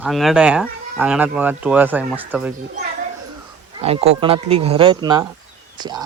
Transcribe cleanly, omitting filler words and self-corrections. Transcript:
अंगण आहे हा. अंगणात बघा तुळस आहे मस्तपैकी. आणि कोकणातली घरं आहेत ना.